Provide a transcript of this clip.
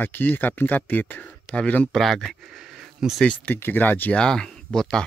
Aqui, capim capeta. Tá virando praga. Não sei se tem que gradear, botar